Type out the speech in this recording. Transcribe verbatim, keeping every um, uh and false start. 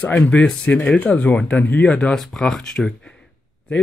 Ein bisschen älter so. Und dann hier das Prachtstück.